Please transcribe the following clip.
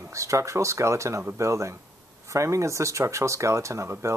Structural skeleton of a building. Framing is the structural skeleton of a building.